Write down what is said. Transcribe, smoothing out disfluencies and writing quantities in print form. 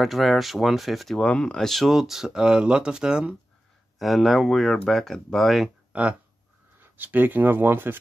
Rares 151. I sold a lot of them, and now we are back at buying. Speaking of 151.